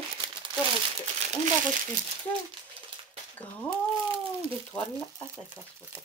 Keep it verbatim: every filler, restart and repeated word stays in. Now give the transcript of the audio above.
Donc, on a reçu deux grandes étoiles. Ah d'accord, c'est pour ça.